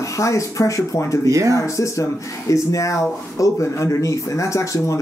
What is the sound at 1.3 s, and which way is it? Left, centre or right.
Speech, right.